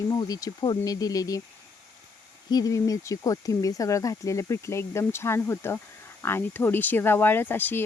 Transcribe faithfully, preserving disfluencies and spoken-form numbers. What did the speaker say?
मोहरीची फोडणी दिलेली, हिरवी मिरची, कोथिंबीर सगळं घातलेलं पिठलं एकदम छान होतं. आणि थोडीशी रवाळच अशी.